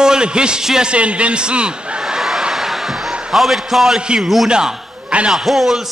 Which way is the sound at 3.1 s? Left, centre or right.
Centre.